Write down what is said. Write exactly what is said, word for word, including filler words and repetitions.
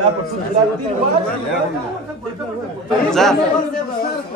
ځه.